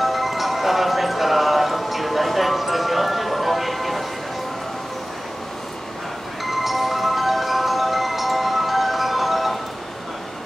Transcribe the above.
3番線から特急成田エクスプレス40号大宮行き発車いたします。